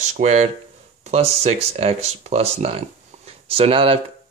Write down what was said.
Squared plus 6x plus 9. So now that I've